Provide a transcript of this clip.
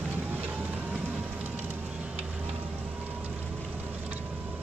(no speech)